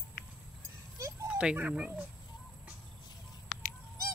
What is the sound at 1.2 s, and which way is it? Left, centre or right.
Speech, centre.